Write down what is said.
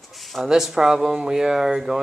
On this problem, we are going